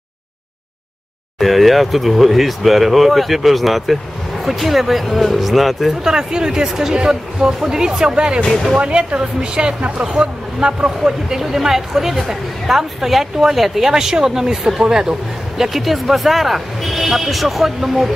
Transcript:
Я тут гість Берегова, хотів би знати. Хотіли би знати. Сфотографіруйте, скажіть, от подивіться в Берегові, туалети розміщають на проході, де люди мають ходити, там стоять туалети. Я вас ще в одне місто поведу. Як іти з базара, на пішохідному